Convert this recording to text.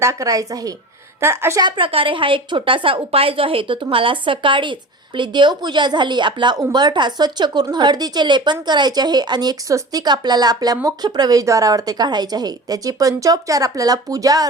करायचा आहे. तर अशा प्रकारे हा एक छोटासा उपाय जो आहे तो तुम्हाला सकाळीच आपली देवपूजा झाली, आपला उंबरठा स्वच्छ करून हळदीचे लेपन करायचे आहे आणि एक स्वस्तिक आपल्याला आपल्या मुख्य प्रवेशद्वारावर ते काढायचे आहे. त्याची पंचोपचार आपल्याला पूजा.